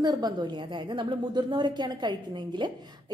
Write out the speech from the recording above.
നിർബന്ധമില്ല. അതായത് നമ്മൾ മുതിർന്നവരൊക്കെയാണ് കഴിക്കുന്നതെങ്കിൽ.